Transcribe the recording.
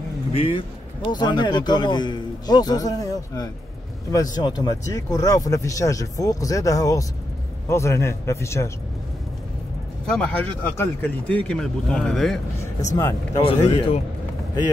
كبير. عندنا compteur. أوصل هنا، climatisation automatique، وراو في l'affichage الفوق زاد. ها أوصل هنا l'affichage. فما حاجات أقل qualité كيما ال bouton هذايا. اسمعني توا هي.